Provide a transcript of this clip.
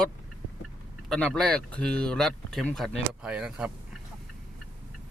อันดับแรกคือรัดเข็มขัดนิรภัยนะครับ